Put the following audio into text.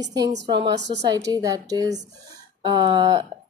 Things from our society, that is